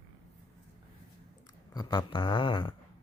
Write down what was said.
빠빠빠.